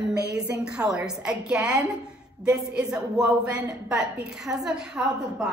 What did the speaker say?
Amazing colors. Again, this is woven, but because of how the